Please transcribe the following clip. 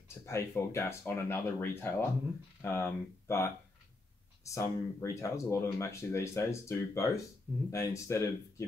to pay for gas on another retailer. But some retailers, a lot of them actually these days, do both. And instead of